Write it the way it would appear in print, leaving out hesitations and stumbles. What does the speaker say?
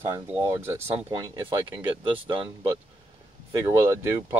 Time vlogs at some point if I can get this done, but figure what I do,